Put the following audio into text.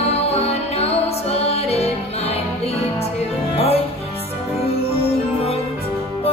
One knows what it might lead to. Might, still might.